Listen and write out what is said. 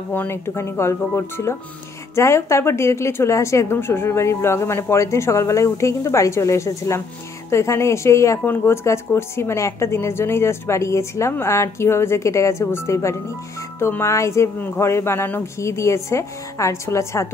বোন একটুখানি গল্প করছিল। যাই হোক, তারপর ডিরেক্টলি চলে আসি একদম শ্বশুরবাড়ির ব্লগে, মানে পরের দিন সকালবেলায় উঠেই কিন্তু বাড়ি চলে এসেছিলাম। তো এখানে এসেই এখন গোছ গাছ করছি, মানে একটা দিনের জন্যই জাস্ট বাড়ি গিয়েছিলাম, আর কীভাবে যে কেটে গেছে বুঝতেই পারিনি। তো মা এই যে ঘরে বানানো ঘি দিয়েছে আর ছোলা ছাতু।